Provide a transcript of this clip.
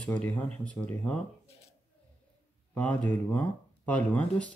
نحوسو عليها pas loin de.